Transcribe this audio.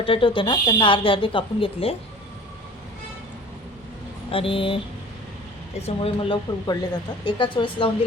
बटाटे होते ना, त्यांना अर्धे अर्धे कापून घेतले आणि त्याच्यामुळे मग लवकर उकडले जातात. एकाच वेळेस लावून दिले.